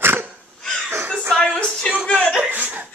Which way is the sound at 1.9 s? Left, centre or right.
Right.